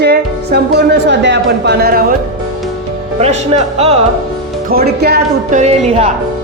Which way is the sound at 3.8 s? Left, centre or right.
Right.